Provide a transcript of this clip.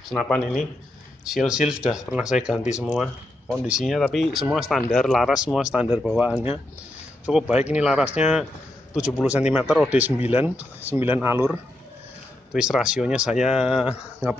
Senapan ini seal-seal sudah pernah saya ganti semua kondisinya, tapi semua standar, laras semua standar bawaannya cukup baik. Ini larasnya 70 cm OD9, 9 alur. Twist rasionya saya nggak.